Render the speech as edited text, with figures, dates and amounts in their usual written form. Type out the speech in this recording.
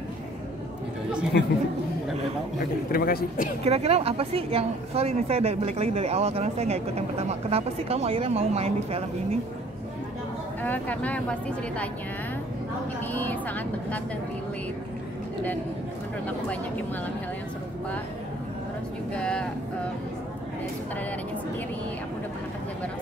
Gitu aja sih. Oke, terima kasih. Kira-kira apa sih yang, sorry ini saya balik lagi dari awal karena saya nggak ikut yang pertama. Kenapa sih kamu akhirnya mau main di film ini? Karena yang pasti ceritanya ini sangat dekat dan relate, dan menurut aku banyak yang mengalami hal yang serupa. Terus juga dari sutradaranya sendiri, aku udah pernah kerja bareng.